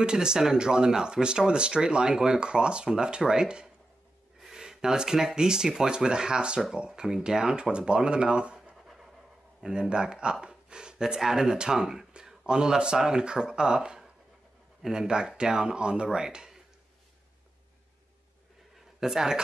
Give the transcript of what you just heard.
To the center and draw the mouth. We're going to start with a straight line going across from left to right. Now let's connect these 2 points with a half circle, coming down towards the bottom of the mouth and then back up. Let's add in the tongue. On the left side, I'm going to curve up and then back down on the right. Let's add a